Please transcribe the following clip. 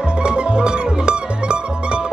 (no speech)